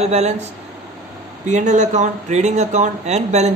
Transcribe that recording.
Balance, P&L account, trading account and balance.